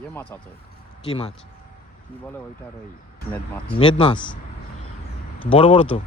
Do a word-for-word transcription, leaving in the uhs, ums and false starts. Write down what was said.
এ মাছ আছে। কি মাছ? কি বলে ওইটার, ওই মেদ মাছ। মেদ মাছ বড় বড় তো।